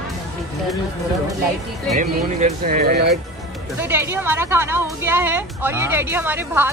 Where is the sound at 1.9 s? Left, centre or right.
Right.